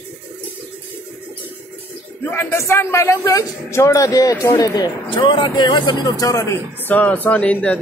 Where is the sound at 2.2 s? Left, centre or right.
Left.